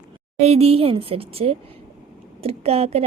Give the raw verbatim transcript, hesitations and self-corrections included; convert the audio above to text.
ഐതിഹ്യം അനുസരിച്ച് തൃക്കാക്കര.